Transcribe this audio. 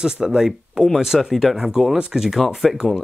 That they almost certainly don't have gauntlets because you can't fit gauntlets.